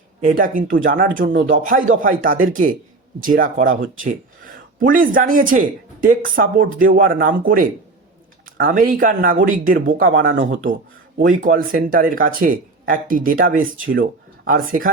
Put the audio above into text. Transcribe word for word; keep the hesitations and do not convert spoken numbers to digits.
এটা কিন্তু জানার জন্য দফায় দফায় তাদেরকে জেরা করা হচ্ছে। পুলিশ জানিয়েছে, টেক সাপোর্ট দেওয়ার নাম করে আমেরিকার নাগরিকদের বোকা বানানো হতো। ওই কল সেন্টারের কাছে একটি ডেটাবেস ছিল, আর সেখান।